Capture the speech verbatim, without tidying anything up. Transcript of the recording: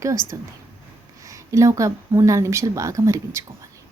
వస్తుంది. ఇలా ఒక మూడు నాలుగు నిమిషాలు బాగా మరిగించుకోవాలి.